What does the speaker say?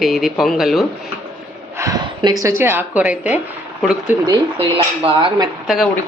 ఇది పొంగలు. నెక్స్ట్ వచ్చి ఆకుకూర అయితే ఉడుకుతుంది. సో ఇలా బాగా మెత్తగా ఉడికి.